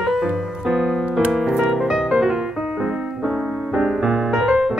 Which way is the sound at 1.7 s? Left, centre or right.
Centre.